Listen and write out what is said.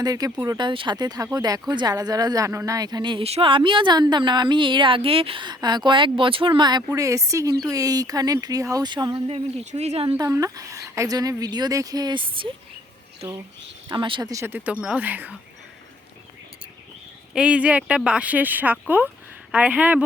আমাদেরকে পুরোটা সাথে থাকো, দেখো। যারা যারা জানো না এখানে এসো। আমিও জানতাম না, আমি এর আগে কয়েক বছর মায়াপুরে এসেছি, কিন্তু এইখানে ট্রি হাউস সম্বন্ধে আমি কিছুই জানতাম না। একজনের ভিডিও দেখে এসেছি, তো আমার সাথে সাথে তোমরাও দেখো। এই যে একটা বাঁশের সাঁকো। আর হ্যাঁ।